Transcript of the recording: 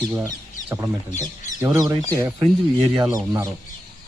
కూడా చెప్పడం ఏంటంటే, ఎవరెవరైతే ఫ్రింజ్ ఏరియాలో ఉన్నారో.